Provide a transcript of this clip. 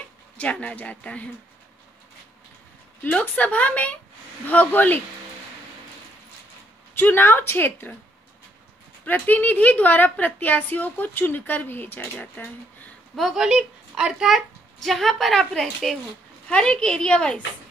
जाना जाता है। लोकसभा में भौगोलिक चुनाव क्षेत्र प्रतिनिधि द्वारा प्रत्याशियों को चुनकर भेजा जाता है। भौगोलिक अर्थात जहां पर आप रहते हो, हर एक एरिया वाइज।